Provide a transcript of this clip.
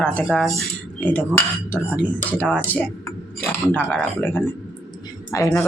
রাতেকার এই দেখো তরকারি সেটাও আছে। তো এখন ঢাকা রাখলো এখানে। আর এখানে।